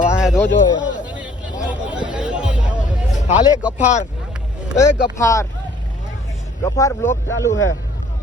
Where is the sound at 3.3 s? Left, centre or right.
Left.